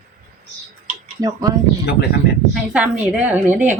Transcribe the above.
ยกเลย ยกเลยครับแม่ ให้ซ้ำนี่เด้อนี่เด็ก